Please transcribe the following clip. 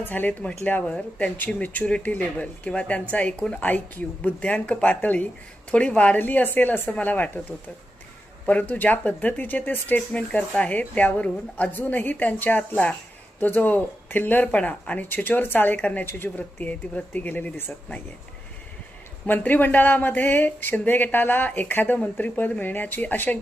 झालेत म्हटल्यावर त्यांची मॅच्युरिटी लेवल किंवा त्यांचा एकूण IQ, बुद्ध्यांक पातळी थोडी वाढली असेल असं मला वाटत होतं. परंतु ज्या पद्धतीचे ते स्टेटमेंट करत आहेत त्यावरून अजूनही त्यांच्यातला तो जो थिल्लरपणा आणि छिचोर चाळे करण्याची जी वृत्ती आहे ती वृत्ती गेलेली दिसत नाही आहे. मंत्रिमंडळामध्ये शिंदे गटाला एखादं मंत्रिपद मिळण्याची आशंका.